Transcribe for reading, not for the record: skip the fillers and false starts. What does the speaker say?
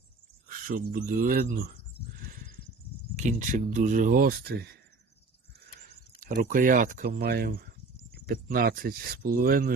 Якщо буде видно, кінчик дуже гострий. Рукоятка маємо 15,5.